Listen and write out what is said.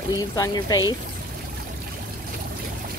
Leaves on your face.